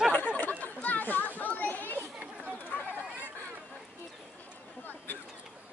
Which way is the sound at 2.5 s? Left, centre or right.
Left.